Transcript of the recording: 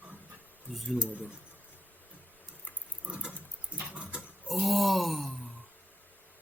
Düzgün oldu. Oo.